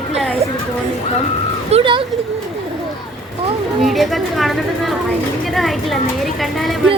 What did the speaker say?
Guys ഇത് പോകുന്നു. ഇപ്പം വീഡിയോ ഒക്കെ കാണുന്നുണ്ടെന്ന് ഭയങ്കര ഹൈറ്റില്ല, നേരി കണ്ടാലേ.